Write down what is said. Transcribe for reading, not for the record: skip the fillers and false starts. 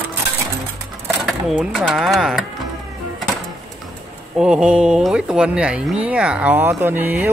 หมุนมา โอ้โหตัวไหนเนี่ยอ๋อตัวนี้